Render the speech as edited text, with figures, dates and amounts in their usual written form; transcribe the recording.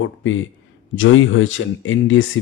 Vote পেয়ে জয়ী হয়েছেন NDA.